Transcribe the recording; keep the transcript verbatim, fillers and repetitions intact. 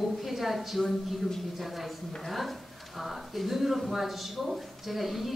목회자 지원 기금 계좌가 있습니다. 어, 눈으로 보아주시고 제가 일일이.